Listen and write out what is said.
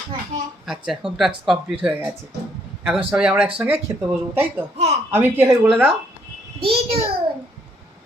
হ্যাঁ। আচ্ছা, home task complete হয়ে গেছে। এখন সবাই আমরা একসঙ্গে খেতে বসবো, তাই তো? হ্যাঁ। আমি কে হই বলে দাও। দিদুন।